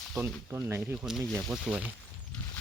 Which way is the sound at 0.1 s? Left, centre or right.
Centre.